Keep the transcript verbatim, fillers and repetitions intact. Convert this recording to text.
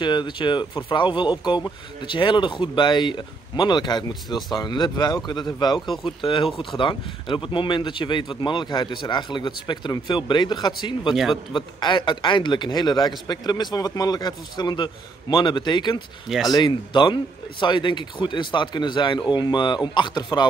Je, dat je voor vrouwen wil opkomen, dat je heel erg goed bij mannelijkheid moet stilstaan. En dat hebben wij ook, dat hebben wij ook heel goed, uh, heel goed gedaan. En op het moment dat je weet wat mannelijkheid is en eigenlijk dat spectrum veel breder gaat zien, wat, Ja. wat, wat uiteindelijk een hele rijke spectrum is van wat mannelijkheid voor verschillende mannen betekent. Yes. Alleen dan zou je denk ik goed in staat kunnen zijn om, uh, om achter vrouwen